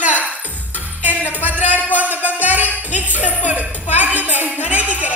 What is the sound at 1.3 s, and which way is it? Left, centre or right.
Music, right.